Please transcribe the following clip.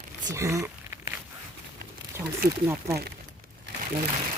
สิหาช่องฟิตยัดไว้หลายๆ